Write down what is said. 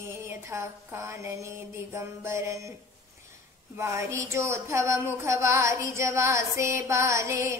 यथा कानने दिगम्बरन्। वारिजोद्भवमुखवारिजवासे बाले।